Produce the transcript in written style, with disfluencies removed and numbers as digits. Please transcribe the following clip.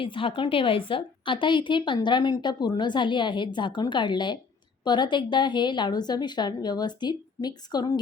झाकण ठेवायचं. आता इथे 15 मिनटं पूर्ण झाली आहेत, झाकण काढलं आहे. परत एकदा हे लाडूचं मिश्रण व्यवस्थित मिक्स करून.